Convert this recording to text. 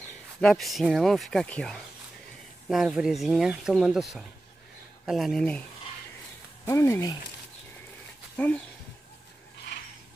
Da piscina. Vamos ficar aqui, ó. Na arvorezinha, tomando sol. Vai lá, neném. Vamos, neném. Vamos.